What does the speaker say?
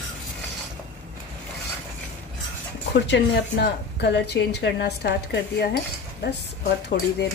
खुरचन ने अपना colour change करना स्टार्ट कर दिया है बस, और थोड़ी देर।